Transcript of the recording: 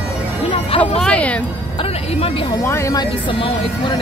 You know, Hawaiian. I don't know. It might be Hawaiian. It might be Samoan. It's one of